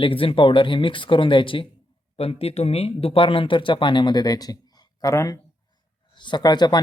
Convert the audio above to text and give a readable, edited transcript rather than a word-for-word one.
लेक्झिन powder ही mix करून द्यायची, पण ती तुम्ही दुपारनंतरच्या पाण्यामध्ये द्यायची, कारण सकाळच्या पाण्यात.